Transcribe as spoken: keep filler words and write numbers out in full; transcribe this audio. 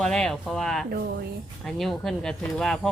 แล้ว เพราะว่า โดย อายุขึ้นก็ถือว่าพอ